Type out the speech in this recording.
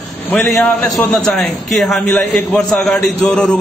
मैले यहाँहरूलाई सोध्न चाहे के हामीलाई एक वर्ष अगाडि ज्वरो।